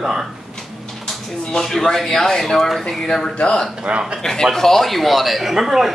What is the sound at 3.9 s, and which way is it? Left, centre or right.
Speech, right.